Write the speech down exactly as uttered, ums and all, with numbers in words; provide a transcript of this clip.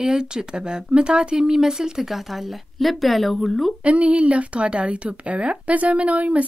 የእጅ ጥበብ ምትሃት የሚመስል ትጋት አለ። ልብ ያለው ሁሉ እኒህን ለፍቶ አዳሪ ኢትዮጵያውያን በዘመናዊ።